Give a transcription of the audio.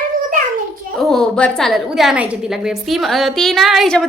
हो, बरं चालेल, उद्या आणायचे तिला ग्रेप्स. ती ना ह्याच्यामध्ये.